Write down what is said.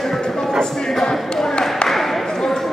Come up and stand up. Come on out.